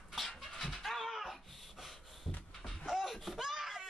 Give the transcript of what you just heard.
Ah! Ah!